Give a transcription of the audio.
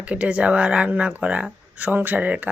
মার্কেটে যাওয়া, রান্না করা, সংসারের কাজ।